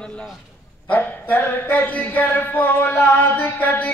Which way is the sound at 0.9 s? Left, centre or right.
Left.